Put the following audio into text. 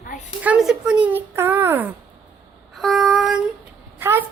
30분이니까 한 40.